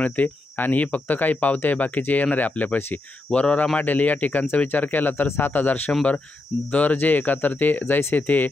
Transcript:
मिळते आणि ही फक्त काही पावते आहे, बाकीचे येणार आहे आपल्यापाशी. वरोरा माडेल या ठिकाणचा विचार केला तर 7100 दर जे आहे का तर ते जैसे ते.